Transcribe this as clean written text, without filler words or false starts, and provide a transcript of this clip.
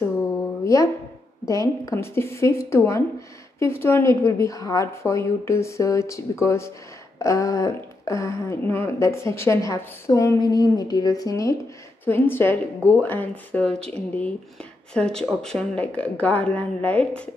So yeah, then comes the fifth one. Fifth one, it will be hard for you to search because that section have so many materials in it. So instead, go and search in the search option like garland lights.